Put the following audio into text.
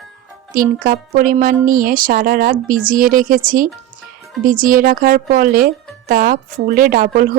3 cup পরিমাণ নিয়ে সারা রাত ভিজিয়ে রেখেছি। ভিজিয়ে রাখার ফলে তা ফুলে ডাবল।